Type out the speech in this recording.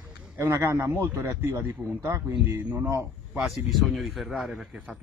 È una canna molto reattiva di punta, quindi non ho quasi bisogno di ferrare perché fa